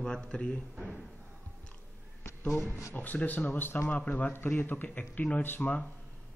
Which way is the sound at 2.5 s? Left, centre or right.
Left.